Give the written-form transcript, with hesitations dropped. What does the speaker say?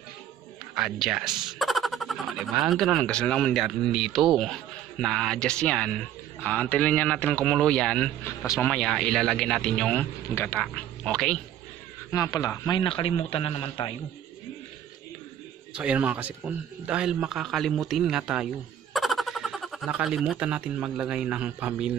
Adjust. O, diba? Ganun ang kasi naman natin dito. Na-adjust yan. Antayin niya natin kumulo yan. Tapos mamaya ilalagay natin yung gata. Okay? Nga pala, may nakalimutan na naman tayo. So ayan mga kasipon, dahil makakalimutin nga tayo, nakalimutan natin maglagay ng paminta.